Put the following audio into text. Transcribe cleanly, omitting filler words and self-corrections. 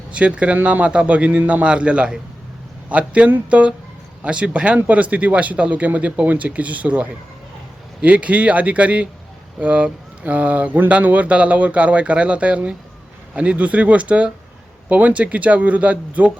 शेतकऱ्यांना, माता भगिनींना मारलेलं आहे. अत्यंत अशी भयान परिस्थिती वाशी तालुक्यामध्ये पवनचक्कीची सुरू आहे. एकही अधिकारी गुंडांवर, दलालावर कारवाई करायला तयार नाही. आणि दुसरी गोष्ट, पवनचक्कीच्या विरोधात जो